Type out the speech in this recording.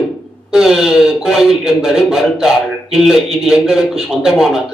கோயில் என்பதை மறுத்தார்கள். இல்லை, இது எங்களுக்கு சொந்தமானது.